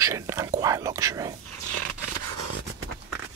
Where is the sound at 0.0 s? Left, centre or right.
Centre.